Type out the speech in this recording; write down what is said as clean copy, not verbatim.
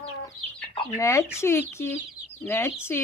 Né, Tiki? Né, Tiki?